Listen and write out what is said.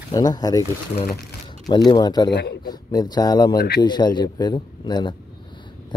నాన్న హరే కృష్ణ నాన్న, మళ్ళీ మాట్లాడదాం. మీరు చాలా మంచి విషయాలు చెప్పారు నాన్న.